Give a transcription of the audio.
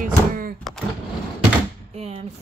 Freezer in.